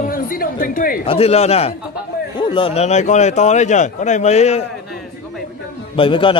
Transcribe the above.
Bán thịt lợn à? Lợn này con này to đấy trời. Con này mấy 70 cân à?